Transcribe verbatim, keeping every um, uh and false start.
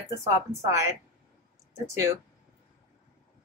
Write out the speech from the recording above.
The swab inside the tube.